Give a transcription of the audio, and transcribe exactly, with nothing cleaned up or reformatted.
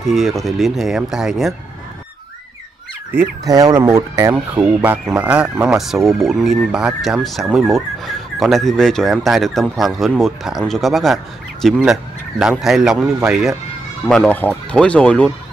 Thì có thể liên hệ em Tài nhé. Tiếp theo là một em khứu bạc mã mang mã số bốn nghìn ba trăm sáu mươi mốt. Con này thì về cho em Tài được tầm khoảng hơn một tháng rồi các bác ạ. Chim này đang thay lông như vậy á mà nó hót thối rồi luôn.